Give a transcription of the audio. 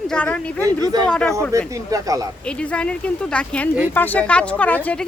যারা নেবেন দ্রুত অর্ডার করবেন। তিনটা কালার। এই ডিজাইনের কিন্তু দেখেন দুই পাশে কাজ করা আছে। এটা।